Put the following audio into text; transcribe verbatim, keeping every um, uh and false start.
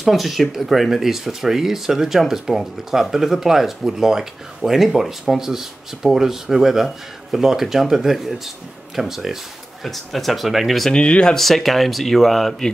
Sponsorship agreement is for three years, so the jumpers belong to the club. But if the players would like, or anybody, sponsors, supporters, whoever, would like a jumper, it's come see us. That's, that's absolutely magnificent. And you do have set games that you uh, you